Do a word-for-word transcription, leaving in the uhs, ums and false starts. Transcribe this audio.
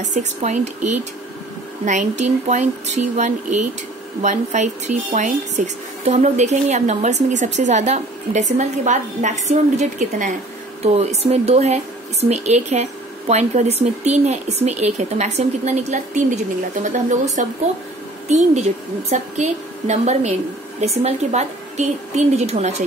Six point eight, nineteen point three one eight, one five three point six. तो हम लोग देखेंगे अब नंबर्स में कि सबसे ज्यादा डेसिमल के बाद मैक्सिमम डिजिट कितना है। तो इसमें दो है, इसमें एक है, पॉइंट के बाद इसमें तीन है, इसमें एक है, तो मैक्सिमम कितना निकला, तीन डिजिट निकला। तो मतलब हम लोगों को सबको तीन डिजिट, सबके नंबर में डेसिमल के बाद ती, तीन डिजिट होना चाहिए।